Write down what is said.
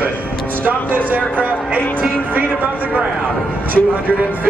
Stop this aircraft 18 feet above the ground. 250.